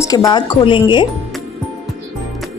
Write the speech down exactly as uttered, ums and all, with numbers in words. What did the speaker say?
उसके बाद खोलेंगे।